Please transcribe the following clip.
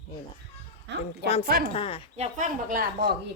นี่ล่ะเป็นความศรัทธา อยากฟังบักลาบอกอีก